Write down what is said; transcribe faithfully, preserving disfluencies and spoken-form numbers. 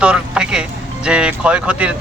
থেকে যে ক্ষয়ক্ষতির।